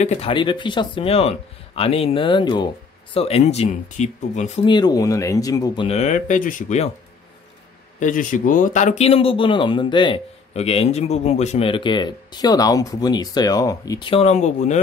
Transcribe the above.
이렇게 다리를 피셨으면 안에 있는 요 엔진 뒷부분, 후미로 오는 엔진 부분을 빼주시고요. 빼주시고 따로 끼는 부분은 없는데 여기 엔진 부분 보시면 이렇게 튀어나온 부분이 있어요. 이 튀어나온 부분을